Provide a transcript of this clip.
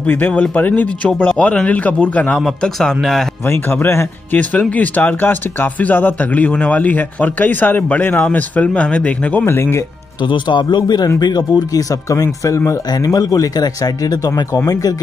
बॉबी देओल, परिणीति चोपड़ा और अनिल कपूर का नाम अब तक सामने आया है। वहीं खबरें हैं कि इस फिल्म की स्टार कास्ट काफी ज्यादा तगड़ी होने वाली है और कई सारे बड़े नाम इस फिल्म में हमें देखने को मिलेंगे। तो दोस्तों, आप लोग भी रणबीर कपूर की इस upcoming film animal को लेकर एक्साइटेड है तो हमें कमेंट करके।